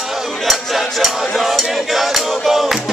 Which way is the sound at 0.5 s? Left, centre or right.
Centre.